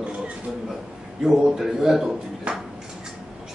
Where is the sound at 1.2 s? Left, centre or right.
Centre.